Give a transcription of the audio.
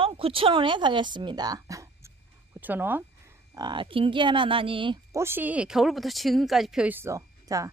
9,000원에 가겠습니다. 9,000원. 아, 긴기아난 아니 꽃이 겨울부터 지금까지 펴 있어. 자,